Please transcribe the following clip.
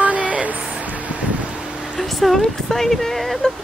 Honest. I'm so excited.